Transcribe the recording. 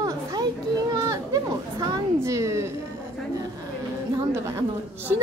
最近はでも30何度か日。